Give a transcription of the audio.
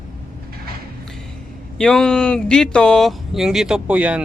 Yung dito po yan.